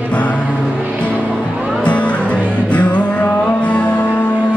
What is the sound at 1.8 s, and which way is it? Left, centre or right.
Music, left.